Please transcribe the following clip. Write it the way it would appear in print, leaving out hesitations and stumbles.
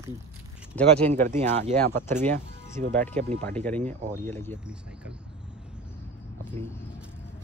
जगह चेंज कर दी। यहाँ ये यहाँ पत्थर भी है, इसी पे बैठ के अपनी पार्टी करेंगे। और ये लगी अपनी साइकिल अपनी।